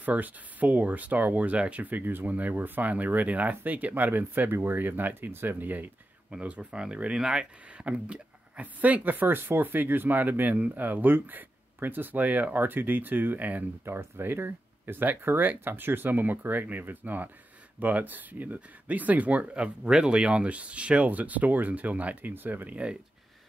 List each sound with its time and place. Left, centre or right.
0.0 s speech: right
4.7 s speech: right
6.3 s speech: right
7.2 s speech: centre
7.7 s speech: right
12.5 s speech: right
13.4 s speech: right
13.8 s speech: right
19.5 s speech: right
21.1 s speech: right